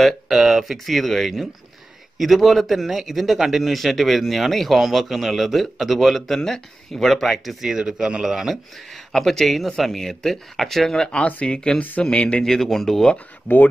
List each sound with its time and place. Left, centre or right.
0.0 s a man's voice: centre
7.6 s speech: centre
8.9 s a man's voice: centre; by 12.4 s left
12.4 s speech: centre